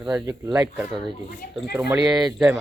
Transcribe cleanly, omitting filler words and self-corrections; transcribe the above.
કરતા જજો, લાઈક કરતા જજો. તો મિત્રો, મળીએ. જય.